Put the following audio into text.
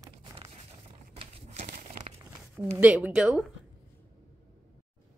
There we go.